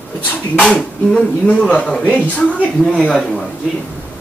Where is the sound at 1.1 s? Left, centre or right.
Centre.